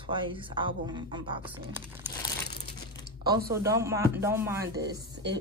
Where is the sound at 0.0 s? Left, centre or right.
Centre.